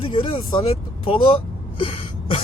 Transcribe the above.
Görüyor musun? Samet Polo.